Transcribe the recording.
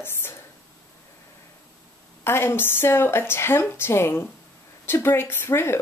I am so attempting to break through.